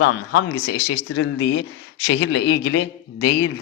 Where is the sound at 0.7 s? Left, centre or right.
Left.